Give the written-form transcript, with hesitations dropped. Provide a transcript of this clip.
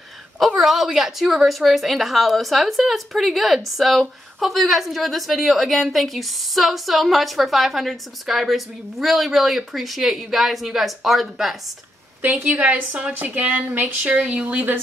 Overall, we got 2 reverse rares and a holo, so I would say that's pretty good. So hopefully you guys enjoyed this video. Again, thank you so, so much for 500 subscribers. We really, really appreciate you guys, and you guys are the best. Thank you guys so much again. Make sure you leave this